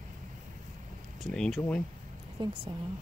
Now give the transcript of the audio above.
It's an angel wing? I think so.